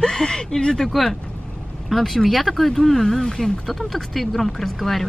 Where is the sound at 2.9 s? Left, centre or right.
Centre.